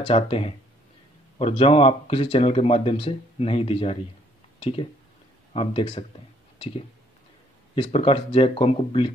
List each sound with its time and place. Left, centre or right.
0.0 s speech: left
7.7 s speech: left